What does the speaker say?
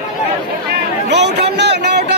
नउठाउन।